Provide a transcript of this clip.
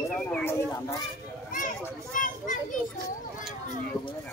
Bữa đó đâu đi làm đâu.